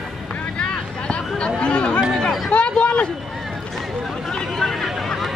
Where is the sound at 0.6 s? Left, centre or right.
Left.